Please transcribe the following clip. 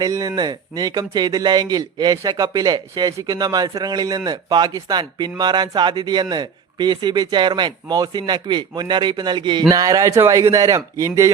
നിന്ന് നീക്കം ചെയ്തില്ല എങ്കിൽ ഏഷ്യ കപ്പിലെ ശേഷിക്കുന്ന മത്സരങ്ങളിൽ നിന്ന് പാകിസ്ഥാൻ പിന്മാറാൻ സാധ്യതയെന്ന് PCB chairman Mohsin Naqvi മുന്നറിയിപ്പ് നൽകി. ഞായറാഴ്ച വൈകുന്നേരം ഇന്ത്യയും